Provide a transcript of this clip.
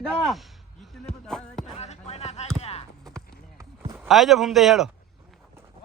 આઈ જા ભૂમતે, હેડો.